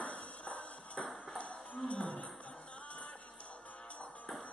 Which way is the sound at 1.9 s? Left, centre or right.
Left.